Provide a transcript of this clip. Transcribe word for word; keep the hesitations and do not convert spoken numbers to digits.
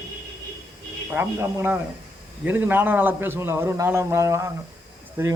அமுக்கு அமுக்குனா எனக்கு நானும் நல்லா பேசுவோம்ல, வரும் நானும் பெரிய.